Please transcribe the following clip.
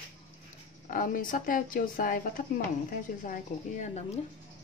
Mình sắp theo chiều dài và thắt mỏng theo chiều dài của cái nấm nhé.